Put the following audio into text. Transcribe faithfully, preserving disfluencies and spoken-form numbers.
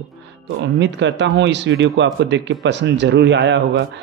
तो उम्मीद करता हूँ इस वीडियो को आपको देख के पसंद ज़रूर आया होगा।